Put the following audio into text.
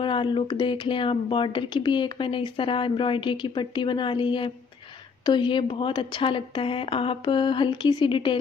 Look देख लें आप। बॉर्डर की भी एक मैंने इस तरह एम्ब्रॉयडरी की पट्टी बना ली है, तो ये बहुत अच्छा लगता है। आप हल्की सी डिटेल।